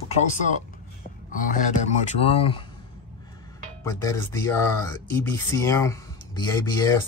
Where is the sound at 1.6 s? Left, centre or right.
Left.